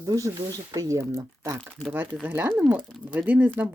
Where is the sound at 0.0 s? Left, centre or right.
Right.